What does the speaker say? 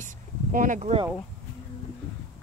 On a grill.